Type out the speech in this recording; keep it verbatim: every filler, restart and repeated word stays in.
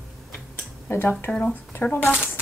The duck turtles? Turtle ducks?